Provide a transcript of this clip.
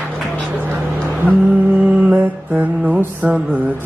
मैं तैनू समझ।